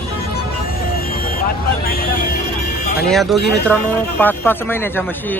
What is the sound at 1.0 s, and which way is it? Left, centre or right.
Vehicle, left.